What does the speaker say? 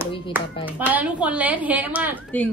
ดู EP ต่อไป ไปแล้วทุกคนเละเทะมาก จริง